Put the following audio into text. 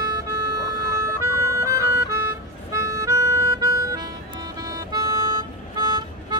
(no speech)